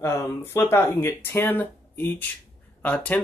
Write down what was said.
Flipout, you can get 10 each, 10